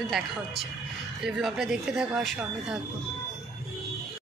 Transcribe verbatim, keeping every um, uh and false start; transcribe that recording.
দেখা হচ্ছে। তাহলে ব্লগটা দেখতে থাকো আর সঙ্গে থাকো।